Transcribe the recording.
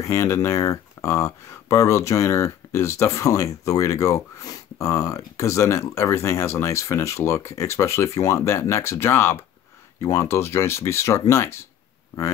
Hand in there. Barbell jointer is definitely the way to go, because then everything has a nice finished look, especially if you want that next job. You want those joints to be struck nice. Right?